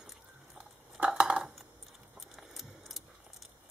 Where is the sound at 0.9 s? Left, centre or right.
Centre.